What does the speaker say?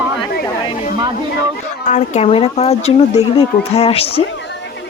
আর camera করার জন্য দেখবে কোথায় আসছে।